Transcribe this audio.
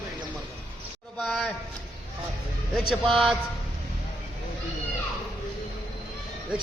रुपये, 105.